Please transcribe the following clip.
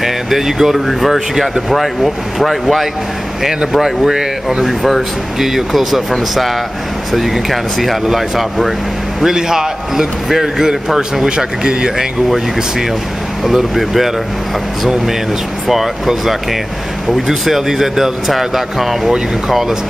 And there you go to reverse. You got the bright, bright white and the bright red on the reverse. Give you a close up from the side so you can kind of see how the lights operate. Really hot, look very good in person. Wish I could give you an angle where you can see them a little bit better. I zoom in as far close as I can. But we do sell these at dubsandtires.com, or you can call us.